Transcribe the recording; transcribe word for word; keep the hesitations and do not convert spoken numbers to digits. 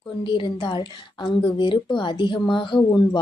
கொண்டிருந்தால் அங்கு வெறுப்பு அதிகமாக உன்.